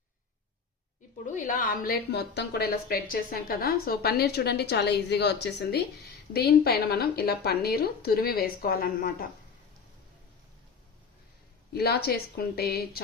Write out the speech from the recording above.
ఇప్పుడు ఇలా ఆమ్లెట్ మొత్తం కూడా ఇలా స్ప్రెడ్ చేసాం కదా. సో పన్నీర్ చూడండి చాలా ఈజీగా వచ్చేసింది. దీనిపైన మనం ఇలా పన్నీరు తురిమి వేసుకోవాలన్నమాట. ఇలా చేసుకుంటే